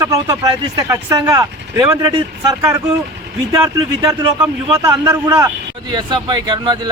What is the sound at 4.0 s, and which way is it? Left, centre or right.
A man's voice, centre.